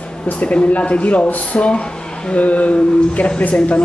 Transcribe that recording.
Queste pennellate di rosso che rappresentano